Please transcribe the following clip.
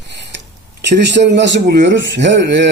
Kirişleri nasıl buluyoruz? Her